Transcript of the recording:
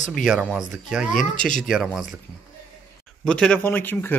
Nasıl bir yaramazlık ya? Yeni çeşit yaramazlık mı? Bu telefonu kim kırdı?